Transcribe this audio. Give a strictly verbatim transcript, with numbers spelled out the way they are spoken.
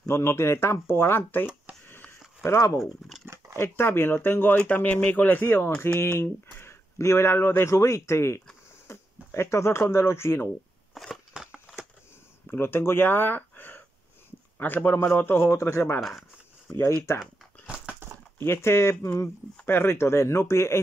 No, no tiene tampo adelante. Pero vamos, está bien, lo tengo ahí también en mi colección, sin liberarlo de su blister. Estos dos son de los chinos. Los tengo ya hace por lo menos dos o tres semanas. Y ahí están. Y este perrito de Snoopy.